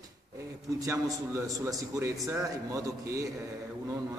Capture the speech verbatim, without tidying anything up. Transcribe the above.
Eh, puntiamo sul, sulla sicurezza in modo che eh, uno non